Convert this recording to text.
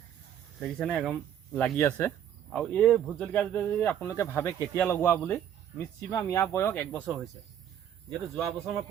দেখিছেনে, একদম লাগি আছে। আৰু এই ভোট জলকীয়া যদি আপোনালোকে ভাবে কেতিয়া লগোৱা বুলি, মেক্সিমাম ইয়াৰ বয়স 1 বছৰ হৈছে। যিহেতু যোৱা বছৰ মই।